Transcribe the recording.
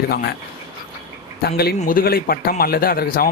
இருக்காங்க. தங்களின் முதுகலை பட்டம் அல்லது அதற்கு சம.